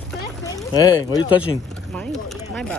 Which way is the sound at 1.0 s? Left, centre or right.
Centre.